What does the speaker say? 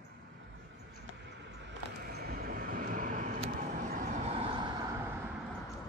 (no speech)